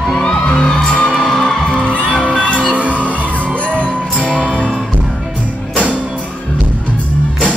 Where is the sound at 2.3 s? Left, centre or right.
Left.